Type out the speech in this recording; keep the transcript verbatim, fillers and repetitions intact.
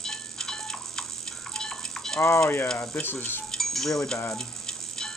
Oh yeah, this is really bad.